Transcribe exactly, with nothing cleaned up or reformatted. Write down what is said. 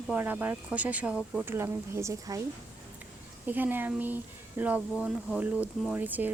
পর আবার খোসা সহ পটল আমি ভেজে খাই। এখানে আমি লবণ, হলুদ, মরিচের।